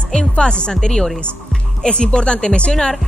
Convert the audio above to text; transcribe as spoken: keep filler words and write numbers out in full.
En fases anteriores. Es importante mencionar